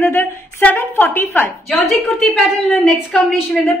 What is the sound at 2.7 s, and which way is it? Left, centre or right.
Speech, left.